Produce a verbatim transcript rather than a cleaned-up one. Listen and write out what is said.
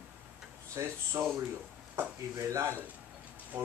Sed sobrio y velad.